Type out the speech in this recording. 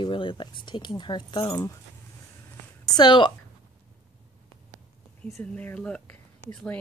She really likes taking her thumb. So he's in there, look. He's laying.